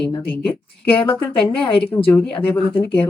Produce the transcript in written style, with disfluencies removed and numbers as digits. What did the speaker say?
ചെയ്യുന്നതെങ്കിൽ കേരളത്തിൽ തന്നെ ആയിരിക്കും ജോലി. അതേപോലെ തന്നെ.